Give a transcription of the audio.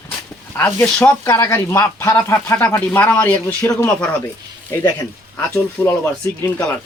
আজকে সব কারাকারি, ফাটাফাটি, মারামারি, একদম সেরকম অফার হবে। এই দেখেন আঁচল full all over sea green colour.